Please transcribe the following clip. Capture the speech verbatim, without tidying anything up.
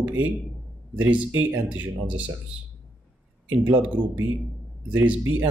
A, there is A antigen on the surface. In blood group B, there is B.